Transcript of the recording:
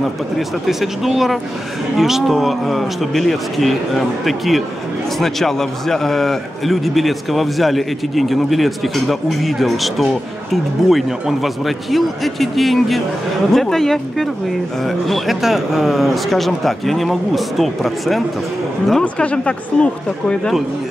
По 300 тысяч долларов, и что Белецкий таки сначала люди Белецкого взяли эти деньги, но Белецкий, когда увидел, что тут бойня, он возвратил эти деньги. Вот ну, это я впервые слышу. Ну, это, скажем так, я не могу 100%. Да, ну, скажем так, слух такой, да? То,